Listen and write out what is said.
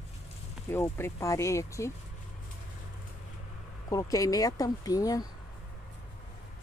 Eu preparei aqui. Coloquei meia tampinha.